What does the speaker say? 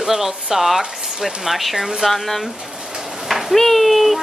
Little socks with mushrooms on them. Me!